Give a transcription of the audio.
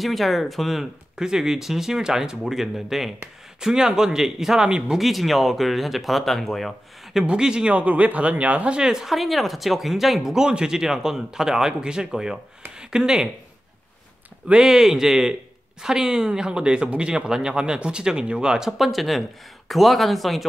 진심이 잘 저는 글쎄 이게 진심일지 아닐지 모르겠는데 중요한 건 이제 이 사람이 무기징역을 현재 받았다는 거예요. 무기징역을 왜 받았냐? 사실 살인이라는 것 자체가 굉장히 무거운 죄질이란 건 다들 알고 계실 거예요. 근데 왜 이제 살인한 것에 대해서 무기징역 받았냐고 하면 구체적인 이유가 첫 번째는 교화 가능성이 좀